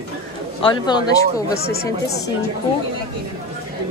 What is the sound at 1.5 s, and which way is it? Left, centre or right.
Speech, left.